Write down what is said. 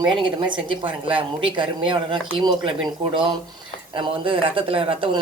நீங்கள் இந்த மாதிரி செஞ்சு பாருங்களேன். முடி கருமையாக வளரும், ஹீமோகுளோபின் கூடும். நம்ம வந்து ரத்தத்தில் ரத்தம்.